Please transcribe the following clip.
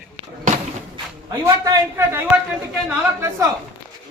58 crate, 58ಕ್ಕೆ 4 plus.